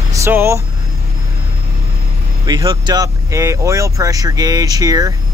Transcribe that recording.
So we hooked up a oil pressure gauge here.